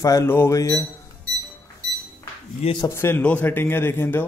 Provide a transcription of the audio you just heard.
Fire लो हो गई है, ये सबसे लो सेटिंग है, देखें तो।